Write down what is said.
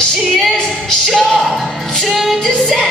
She is sure to descend.